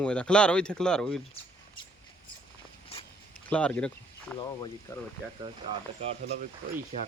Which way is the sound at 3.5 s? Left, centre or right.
Centre.